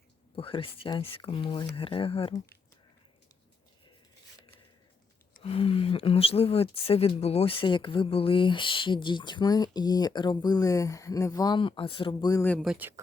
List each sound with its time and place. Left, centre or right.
0.3 s speech: left
5.3 s speech: left; by 12.9 s centre